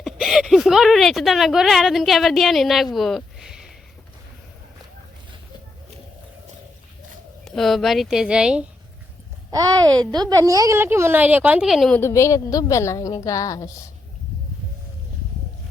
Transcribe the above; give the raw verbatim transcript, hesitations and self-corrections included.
গরু রেটে তো না, গরু আর দিনকে আবার দিয়া নি নাকবো। তো বাড়িতে যাই। এই দুব্বে নিয়ে গেল কি মনে হয় রে, কোন থেকে নিমু দুব্বে? দুব্বে না, এমনি ঘাস।